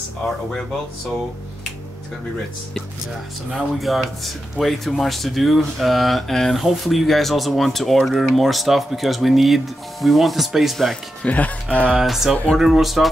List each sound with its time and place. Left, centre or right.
3.5 s speech: centre
11.2 s speech: left
12.0 s speech: centre